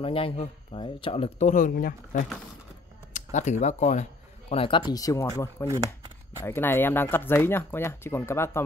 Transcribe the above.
Nó nhanh hơn. Đấy, trợ lực tốt hơn nhá. Đây, cắt thử bác coi này. Con này cắt thì siêu ngọt luôn, con nhìn này. Đấy, cái này em đang cắt giấy nhá, coi nhá. Chứ còn các bác.